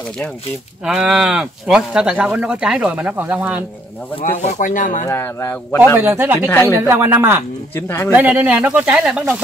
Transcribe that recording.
Còn trái hoàng kim. À, ủa, sao tại sao nó có trái rồi mà nó còn ra hoa anh? Nó vẫn tiếp tục quanh năm mà. Ra quanh năm. Vậy là thế là cái cây này nó ra quanh năm à? 9 tháng. Đây nè, nó có trái là bắt đầu.